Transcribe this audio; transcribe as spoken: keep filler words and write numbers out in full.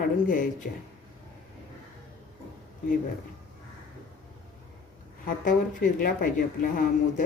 काढून घ्यायच्या. हे बघा, हातावर फिरला पाहिजे आपला हा मोदक.